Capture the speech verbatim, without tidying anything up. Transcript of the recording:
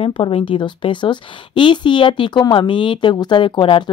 Por veintidós pesos. Y si a ti como a mí te gusta decorar tu